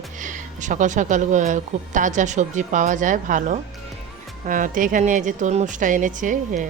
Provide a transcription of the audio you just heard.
সকাল সকাল খুব তাজা সবজি পাওয়া যায় ভালো। তো এখানে যে তরমুজটা এনেছে।